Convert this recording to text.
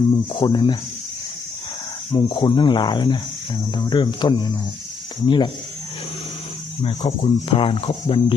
มงคลนะ มงคลทั้งหลายนะต้องเริ่มต้นนะตรงนี้แหละ ไม่คบคนพาลคบบัณฑิต